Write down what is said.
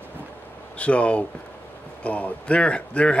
So there.